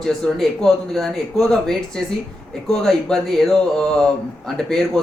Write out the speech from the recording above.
చేస్తుండండి. ఎక్కువ అవుతుంది కదా అని ఎక్కువగా వెయిట్ చేసి ఎక్కువగా ఇబ్బంది ఏదో అంటే పేరు కోసం.